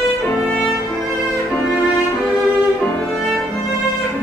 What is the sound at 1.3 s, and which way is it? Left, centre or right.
Music, centre.